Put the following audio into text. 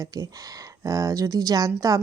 যদি জানতাম।